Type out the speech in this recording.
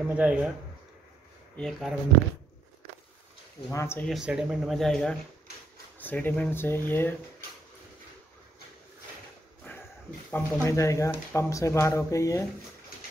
में जाएगा, ये कार्बन में, वहाँ से ये सेडिमेंट में जाएगा, सेडिमेंट से ये पंप में जाएगा, पंप से बाहर होके ये।